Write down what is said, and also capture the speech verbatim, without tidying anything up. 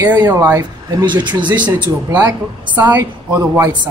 Area in your life, that means you're transitioning to a black side or the white side.